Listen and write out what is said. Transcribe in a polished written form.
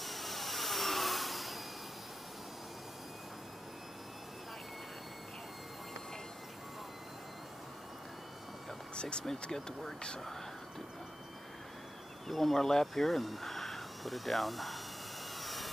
I've got like 6 minutes to get to work, so do one more lap here and put it down.